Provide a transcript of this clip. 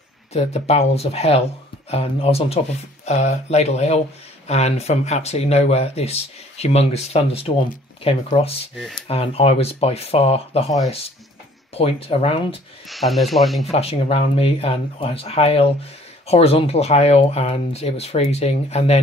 The bowels of hell, and I was on top of Ladle Hill, and from absolutely nowhere this humongous thunderstorm came across, and I was by far the highest point around, and there's lightning flashing around me, and there's hail, horizontal hail, and it was freezing. And then